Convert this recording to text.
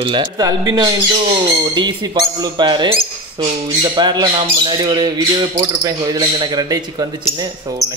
இல்லை. அடுத்து albino into DC parblue pair. So இந்த பேரில் நான் முன்னாடி ஒரு வீடியோவே போட்டிருப்பேன். ஸோ இதுலேருந்து எனக்கு ரெட் ஐ சிக் வந்துச்சுன்னு. ஸோ